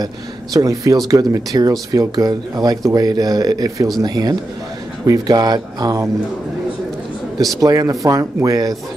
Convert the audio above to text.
Certainly feels good. The materials feel good. I like the way it feels in the hand. We've got display on the front with